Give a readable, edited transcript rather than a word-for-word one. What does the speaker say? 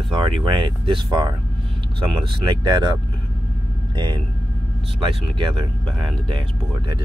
I already ran it this far, so I'm going to snake that up and splice them together behind the dashboard. That